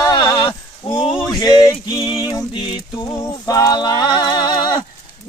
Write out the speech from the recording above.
O jeitinho de tu falar.